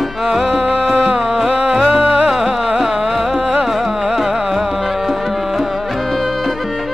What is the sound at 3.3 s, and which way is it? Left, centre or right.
Music, right.